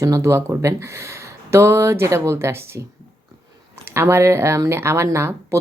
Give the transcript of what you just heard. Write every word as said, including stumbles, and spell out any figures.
জন্য দোয়া করবেন। তো যেটা বলতে আসছি, আমার মানে আমার না।